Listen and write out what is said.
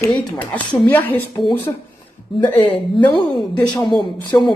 Peito, mano. Assumir a responsa, não deixar o seu momento.